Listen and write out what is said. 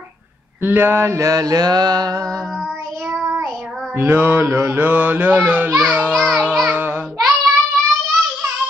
Ля-ля-ля. Ля-ля-ля-ля-ля-ля.